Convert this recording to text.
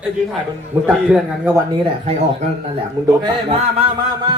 ไอ้ยืนถ่ายบน มึงตัดเพื่อนกันก็วันนี้แหละ ใครออกก็นั่นแหละ มึงโดนตัดแล้ว มามามามา